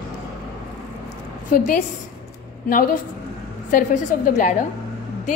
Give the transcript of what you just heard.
So this, now the surfaces of the bladder.